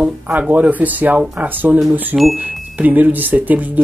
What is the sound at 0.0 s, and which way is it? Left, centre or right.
Speech, right.